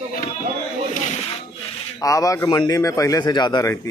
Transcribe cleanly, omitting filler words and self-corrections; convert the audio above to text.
आवक मंडी में पहले से ज़्यादा रहती।